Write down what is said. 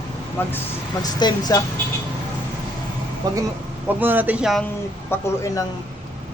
Mag-steam siya. Wag muna natin siyang pakuluin ng.